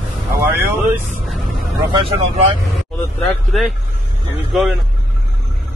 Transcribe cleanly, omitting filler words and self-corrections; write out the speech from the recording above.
How are you? Luis. Professional driver. For the track today, and we're going.